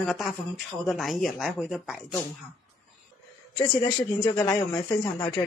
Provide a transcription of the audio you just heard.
那个大风抽的兰叶来回的摆动哈。这期的视频就跟兰友们分享到这。